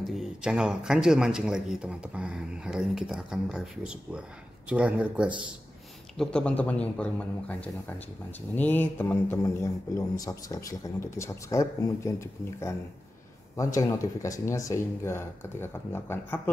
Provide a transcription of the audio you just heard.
Di channel Kancil Mancing lagi teman-teman. Hari ini kita akan mereview sebuah joran Hercules. Untuk teman-teman yang baru menemukan channel Kancil Mancing ini, teman-teman yang belum subscribe silahkan untuk di subscribe, kemudian dibunyikan lonceng notifikasinya sehingga ketika kami melakukan upload.